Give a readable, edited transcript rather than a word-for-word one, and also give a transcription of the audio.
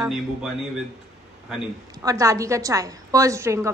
नींबू पानी विद हनी। और दादी का चाय, फर्स्ट ड्रिंक।